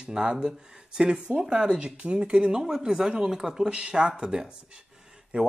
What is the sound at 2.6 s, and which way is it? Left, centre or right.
Speech, centre.